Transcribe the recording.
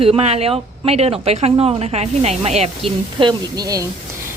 ถือมาแล้วไม่เดินออกไปข้างนอกนะคะ ที่ไหนมาแอบกินเพิ่มอีกนี่เอง